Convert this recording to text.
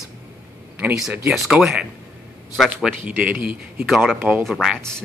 And he said, "Yes, go ahead." So that's what he did. He got up all the rats.